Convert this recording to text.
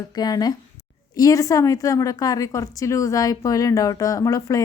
ഒക്കെയാണ്. ഈ ഒരു സമയത്ത് നമ്മുടെ കറി കുറച്ച് ലൂസായി പോലെ ഉണ്ടാവും കേട്ടോ. നമ്മൾ.